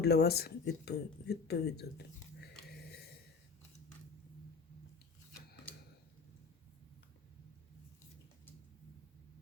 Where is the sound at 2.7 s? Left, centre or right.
Left.